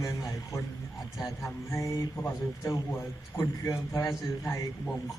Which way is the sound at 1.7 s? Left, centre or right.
Left.